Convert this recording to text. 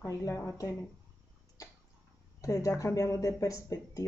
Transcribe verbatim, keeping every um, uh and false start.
Ahí la va a tener. Entonces ya cambiamos de perspectiva.